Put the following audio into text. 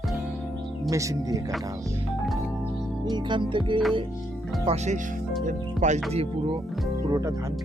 Machine দিয়ে কাটা হবে। এইখান থেকে পাশেই এর পাশ দিয়ে পুরোটা ধান।